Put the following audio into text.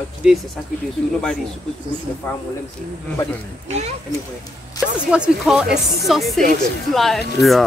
Today is a sacred day, so nobody is supposed to go to the farm or let me say, nobody is supposed to go anywhere. This is what we call a sausage plant.